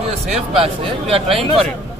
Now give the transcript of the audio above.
Safe passage, we are trying for it.